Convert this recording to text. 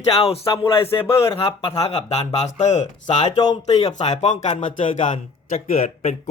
จะเอาซามูไรเซเบอร์นะครับปะทะกับดานบาสเตอร์ สายโจมตีกับสายป้องกันมาเจอกัน จะเกิดเป็น